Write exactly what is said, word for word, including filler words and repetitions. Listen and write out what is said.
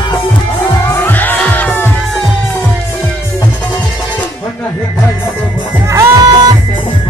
नहीं।